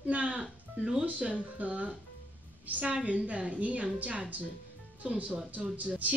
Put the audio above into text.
那芦笋和虾仁的营养价值众所周知。其